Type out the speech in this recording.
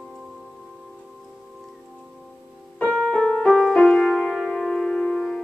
(no speech)